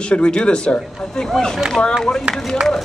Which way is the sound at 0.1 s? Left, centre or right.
Left.